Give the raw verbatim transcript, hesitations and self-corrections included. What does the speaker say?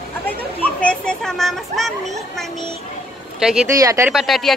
Apa itu di V C sama Mas Mami, Mami. Kayak gitu ya, daripada dia.